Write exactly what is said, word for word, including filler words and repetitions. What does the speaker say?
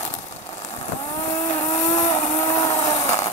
(no speech)